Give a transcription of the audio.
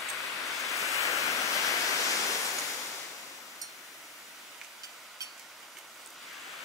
(no speech)